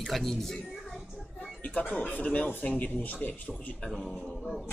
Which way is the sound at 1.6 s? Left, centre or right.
Left.